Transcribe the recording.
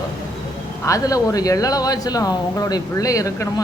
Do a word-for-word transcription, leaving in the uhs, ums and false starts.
அதில் ஒரு எள்ளளவாச்சலும் உங்களுடைய பிள்ளை இருக்கணுமா?